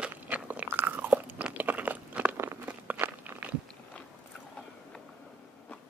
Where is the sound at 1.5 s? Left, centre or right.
Right.